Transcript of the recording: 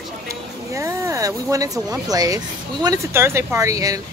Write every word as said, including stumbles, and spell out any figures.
Yeah, we went into one place. We went into Thursday party and.